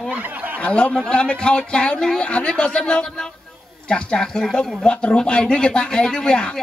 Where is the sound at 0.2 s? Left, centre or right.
Right.